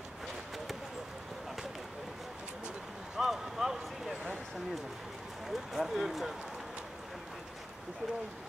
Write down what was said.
Верхом низом. Верхом.